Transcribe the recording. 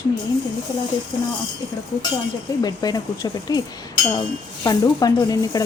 ఏంటి ఎందుకు ఇలా చేస్తున్నావు, ఇక్కడ కూర్చో అని చెప్పి బెడ్ పైన కూర్చోపెట్టి, పండు పండు నేను ఇక్కడ.